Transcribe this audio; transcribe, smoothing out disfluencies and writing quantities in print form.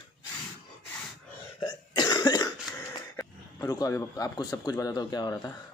रुको, अभी आपको सब कुछ बताता हूँ क्या हो रहा था।